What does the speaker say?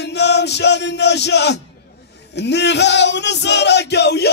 Mcan nnaja, nniɣ-awen ẓer akka.